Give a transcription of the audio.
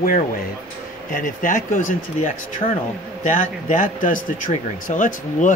Square wave, and if that goes into the external, that does the triggering. So let's look.